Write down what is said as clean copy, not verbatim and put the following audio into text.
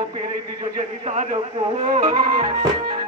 পেরে these jenny তার।